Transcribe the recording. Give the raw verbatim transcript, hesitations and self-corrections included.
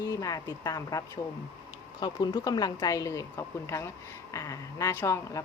ที่มาติดตามรับชม ขอบคุณทุกกำลังใจเลย ขอบคุณทั้ง หน้าช่องแล้ว